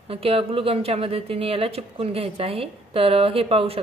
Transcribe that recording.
किंवा ग्लूगमच्या मदतीने याला चिपकून घ्यायचं आहे. तर हे पाहू शकता.